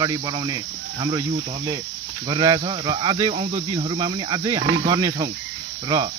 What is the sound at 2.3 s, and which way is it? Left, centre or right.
Speech, centre.